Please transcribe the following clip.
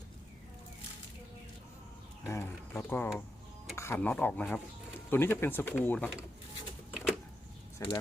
แล้วก็ ขันน็อตออกนะครับ ตัวนี้จะเป็นสกรูเนาะ เสร็จแล้ว